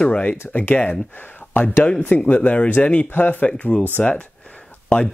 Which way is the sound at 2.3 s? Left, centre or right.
Left.